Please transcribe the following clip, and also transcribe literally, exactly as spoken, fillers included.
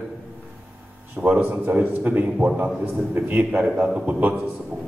Și vă rog să înțelegeți cât de important este de fiecare dată cu toții să